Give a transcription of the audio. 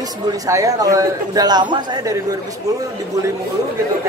Bully saya kalau udah lama, saya dari 2010 dibully mulu gitu.